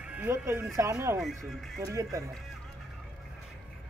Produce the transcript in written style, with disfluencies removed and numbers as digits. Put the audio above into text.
इहो तो इंसाने होन सन तोरिए तरह।